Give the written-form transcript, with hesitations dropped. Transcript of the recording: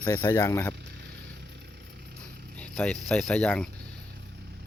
ใส่สายยางนะครับ ใส่สายยาง